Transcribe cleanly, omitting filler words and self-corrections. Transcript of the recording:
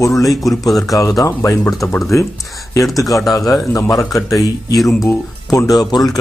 பொருளை குறிப்பதற்காக தான் பயன்படுத்தப்படுது. எடுத்துக்காட்டாக இந்த மரக்கட்டை, இரும்பு போன்ற பொருட்கள்.